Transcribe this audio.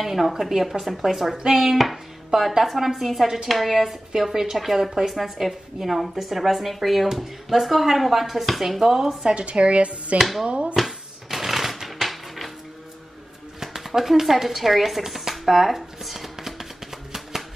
You know, it could be a person, place, or thing. But that's what I'm seeing, Sagittarius. Feel free to check your other placements if, you know, this didn't resonate for you. Let's go ahead and move on to singles. Sagittarius singles. What can Sagittarius expect?